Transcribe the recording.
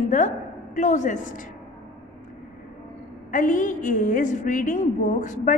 The closest. Ali is reading books, but